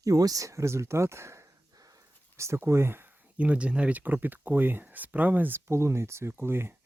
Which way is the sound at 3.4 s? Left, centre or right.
Centre.